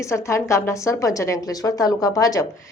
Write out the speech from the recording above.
સરથાણ ગામના સરપંચ અને અંકલેશ્વર તાલુકા ભાજપ.